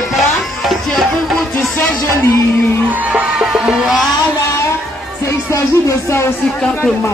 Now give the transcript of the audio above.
Tu es beau, tu sens joli. Voilà. Il s'agit de ça aussi quand on.